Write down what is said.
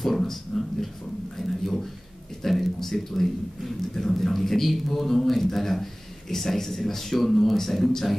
Reformas, ¿no? De reforma. Está el concepto del anglicanismo, ¿no? Está esa exacerbación, ¿no? Esa lucha.